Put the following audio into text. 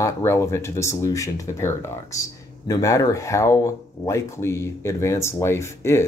Relevant to the solution to the paradox. No matter how likely advanced life